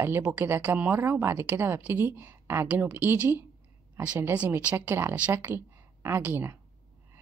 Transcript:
اقلبه كده كام مرة، وبعد كده ببتدي اعجنه بايدي عشان لازم يتشكل على شكل عجينة.